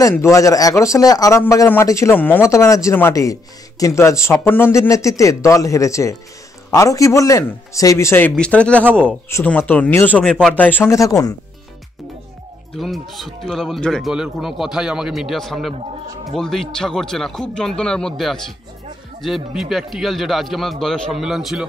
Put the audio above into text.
2011 সালে আরামবাগের মাটি ছিল মমতা ব্যানার্জির মাটি, কিন্তু আজ স্বপন নন্দীর নেতৃত্বে দল হেরেছে। আরও কি বললেন সেই বিষয়ে বিস্তারিত দেখাবো, শুধুমাত্র নিউজ অগ্নির পর্দায় সঙ্গে থাকুন। দেখুন, সত্যি কথা বলতে দলের কোনো কথাই আমাকে মিডিয়ার সামনে বলতে ইচ্ছা করছে না, খুব যন্ত্রণার মধ্যে আছি। যে বি প্র্যাকটিক্যাল, যেটা আজকে আমাদের দলের সম্মেলন ছিল।